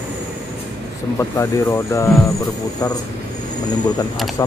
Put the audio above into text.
Sempat tadi roda berputar menimbulkan asap.